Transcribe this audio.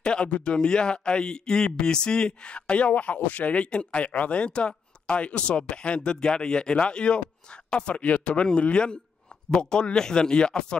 Ee ah guddoomiyaha IEBC ayaa waxa uu sheegay in ay codaynta ay u soo baxeen dad gaadhaya ilaa iyo 14,164.